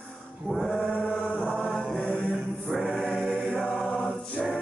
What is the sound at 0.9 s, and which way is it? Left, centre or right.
Chant, right.